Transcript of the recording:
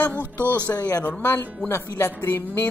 Todo se veía normal, una fila tremenda.